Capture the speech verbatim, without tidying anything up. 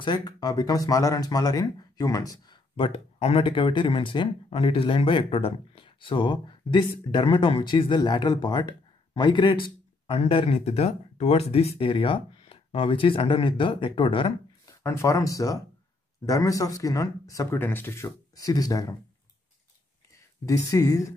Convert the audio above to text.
Sac uh, becomes smaller and smaller in humans, but amniotic cavity remains same and it is lined by ectoderm. So this dermatome, which is the lateral part, migrates underneath the towards this area, uh, which is underneath the ectoderm, and forms the dermis of skin and subcutaneous tissue. See this diagram. This is